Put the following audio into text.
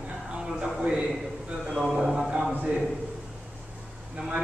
அவங்கள்ட்ட போய் இந்த புத்தகத்தில் உள்ளதெல்லாம் காமிச்சு இந்த மாதிரி.